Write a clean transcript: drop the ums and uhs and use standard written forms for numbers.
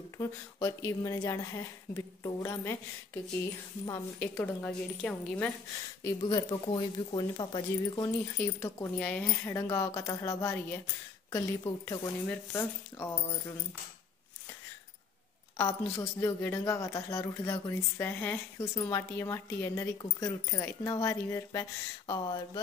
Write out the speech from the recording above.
उठूँ। और इब मैंने जाना है बिटोड़ा में, क्योंकि एक तो डंगा गेड़ के आऊँगी मैं। इब घर पर कोई भी कोनी, पापा जी भी कोनी, इब तक कोनी आए हैं। डंगा का तसला भारी है, कली पे उठे कोनी मेरे पे। और आप न्यू सोचते होगे डंगा का तसला उठदा कोनी इस पे है, उसमें माटी है, माटी है, नरी कुकर उठेगा, इतना भारी मेरे पे। और।